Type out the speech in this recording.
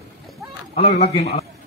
Alag alag game.